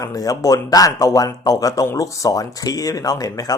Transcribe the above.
เหนือบนด้านตะวันตกตรงลูกศรชี้พี่น้องเห็นไหมครับ